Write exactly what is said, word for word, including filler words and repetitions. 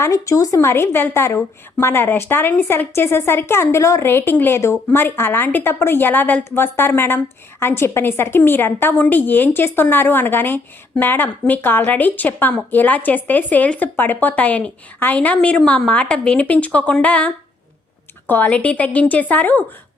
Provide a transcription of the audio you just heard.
అని చూసి మరీ వెళ్తారు. మన రెస్టారెంట్ని సెలెక్ట్ చేసేసరికి అందులో రేటింగ్ లేదు. మరి అలాంటి తప్పుడు ఎలా వెల్ వస్తారు మేడం అని చెప్పనేసరికి, మీరంతా ఉండి ఏం చేస్తున్నారు అనగానే, మేడం మీకు ఆల్రెడీ చెప్పాము ఇలా చేస్తే సేల్స్ పడిపోతాయని, అయినా మీరు మా మాట వినిపించుకోకుండా క్వాలిటీ తగ్గించేశారు.